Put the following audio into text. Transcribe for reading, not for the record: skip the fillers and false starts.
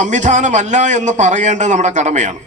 സംവിധാനമല്ല എന്ന് പറയേണ്ടത് നമ്മുടെ കടമയാണ്.